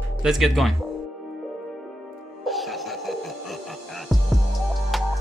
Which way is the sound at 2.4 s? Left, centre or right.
Centre.